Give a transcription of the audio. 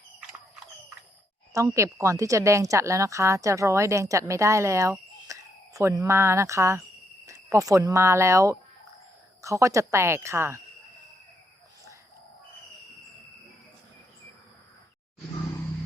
ต้องเก็บก่อนที่จะแดงจัดแล้วนะคะ จะร้อยแดงจัดไม่ได้แล้ว ฝนมานะคะ พอฝนมาแล้ว เขาก็จะแตกค่ะ